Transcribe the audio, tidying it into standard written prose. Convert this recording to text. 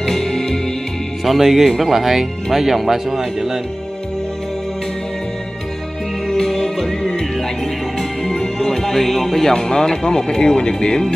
Sony ghi cũng rất là hay, máy dòng 3 số 2 trở lên. Tùy cái dòng nó có một cái ưu và nhược điểm.